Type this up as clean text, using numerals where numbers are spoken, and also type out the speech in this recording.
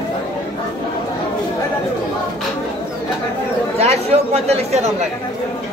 445 টাকা দাম লাগে।